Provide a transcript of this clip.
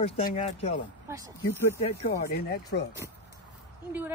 First thing I tell them, you put that card in that truck. You can do whatever.